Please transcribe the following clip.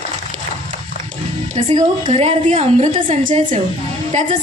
रसिको, खऱ्या अर्थी अमृत संचयाचं त्याचं.